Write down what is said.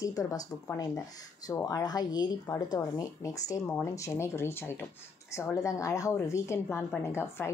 Sleeper bus book பண்ணியிருந்தேன். So அழகாக ஏறி படுத்த உடனே next day morning சென்னைக்கு ரீச் ஆகிட்டோம். ஸோ அவ்வளோதாங்க. அழகாக ஒரு வீக்கெண்ட் பிளான் பண்ணுங்கள்.